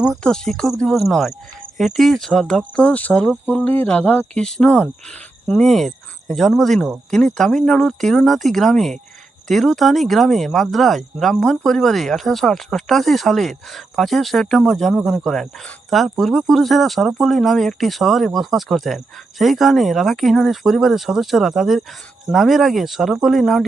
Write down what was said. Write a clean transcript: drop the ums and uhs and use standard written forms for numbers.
শুধুমাত্র শিক্ষক দিবস নয়, এটি ডক্টর সর্বপল্লী রাধাকৃষ্ণনের জন্মদিনও। তিনি তামিলনাড়ুর তিরুতানি গ্রামে মাদ্রাজ ব্রাহ্মণ পরিবারে 1888 সালের 5ই সেপ্টেম্বর জন্মগ্রহণ করেন। তার পূর্বপুরুষেরা সর্বপল্লী নামে একটি শহরে বসবাস করতেন। সেই কারণে রাধাকৃষ্ণনের পরিবারের সদস্যরা তাদের নামের আগে সর্বপল্লী নামটি।